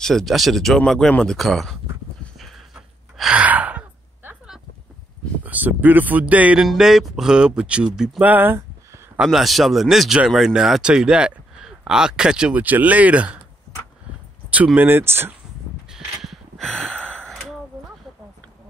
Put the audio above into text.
I should have drove my grandmother's car. It's a beautiful day in the neighborhood, but you be mine. I'm not shoveling this joint right now, I tell you that. I'll catch up with you later. 2 minutes.